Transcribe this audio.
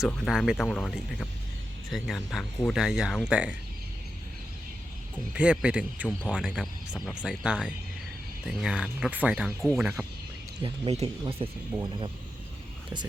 ส่วนได้ไม่ต้องรอหลีกนะครับ ใช้งานทางคู่ได้ยาวตั้งแต่ กรุงเทพไปถึงชุมพรนะครับสำหรับสายใต้ แต่งานรถไฟทางคู่นะครับ ยังไม่ถึงว่าเสร็จสมบูรณ์นะครับ จะเสร็จ